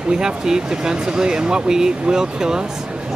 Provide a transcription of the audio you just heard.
We have to eat defensively, and what we eat will kill us.